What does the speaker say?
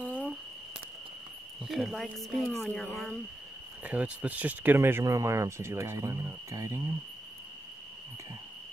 Okay. He likes being on your arm. Okay, let's just get a measurement on my arm since he likes climbing up. Guiding him. Okay.